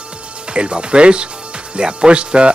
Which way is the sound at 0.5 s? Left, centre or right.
Right.